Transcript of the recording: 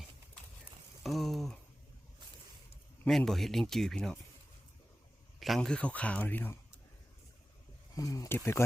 โอ้ แม่นบ่เห็ดหลินจือพี่น้อง หลังคือขาวๆ นะพี่น้อง เก็บไปก่อน